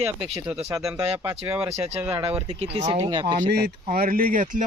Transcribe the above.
अपेक्षित होतं साधारणतः या पाचव्या वर्षाच्या झाडावरती किती सेटिंग अपेक्षित आम्ही आहे? अर्ली घेतल्या.